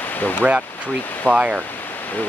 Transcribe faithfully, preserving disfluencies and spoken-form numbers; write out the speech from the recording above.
The Rat Creek Fire. There